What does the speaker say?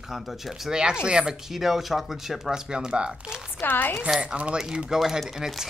Encanto chip. So they actually have a keto chocolate chip recipe on the back. Thanks, guys. Okay, I'm going to let you go ahead and